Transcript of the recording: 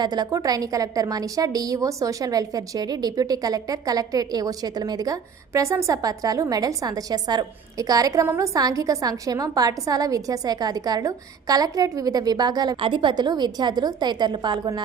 విద్యార్థులకు trainee collector Manisha, DEO, social welfare JD, deputy collector, collectorate AO చేతుల మీదుగా ప్రశంసా పత్రాలు, మెడల్స్ అందజేశారు. ఈ కార్యక్రమంలో సాంఘిక సంక్షేమం, పాఠశాల విద్యాశాఖ అధికారులు, కలెక్టరేట్ వివిధ విభాగాల అధిపతులు, విద్యార్థులు తదితరులు పాల్గొన్నారు.